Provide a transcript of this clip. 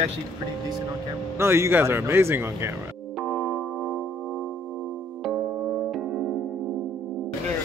Actually pretty decent on camera. No, you guys are amazing on camera.